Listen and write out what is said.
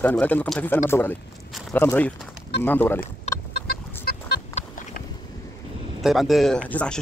ثاني، ولكن رقم خفيف أنا ما بدور عليه، رقم ظريف ما عم بدور عليه. طيب عند جذع.